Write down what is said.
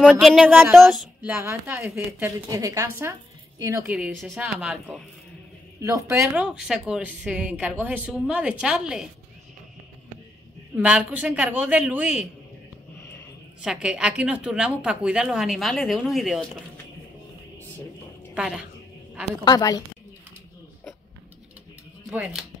Como tiene gatos. La gata es de casa y no quiere irse, esa a Marco. Los perros se encargó Jesús de echarle. Marco se encargó de Luis. O sea que aquí nos turnamos para cuidar los animales de unos y de otros. Para. A ver cómo. Ah, vale. Bueno.